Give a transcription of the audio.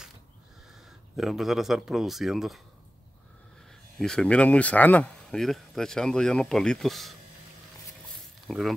Ya va a empezar a estar produciendo. Y se mira muy sana. Mire, está echando ya nopalitos.